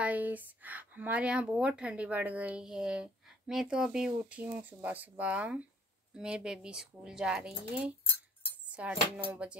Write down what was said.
Guys, हमारे यहाँ बहुत ठंडी बढ़ गई है। मैं तो अभी उठी हूँ सुबह सुबह। मेरी बेबी स्कूल जा रही है 9:30 बजे।